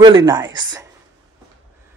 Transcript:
Really nice.